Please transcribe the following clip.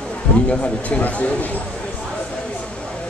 You know how to tuna fish?